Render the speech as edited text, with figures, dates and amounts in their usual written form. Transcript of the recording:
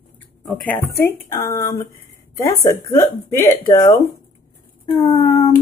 Okay, I think that's a good bit though.